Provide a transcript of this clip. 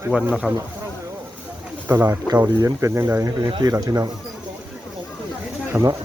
วนนะครับเนาะ ตลาดเกาหลีมันเป็นยังไงเป็นจังซี่ล่ะพี่น้อง ครับเนาะ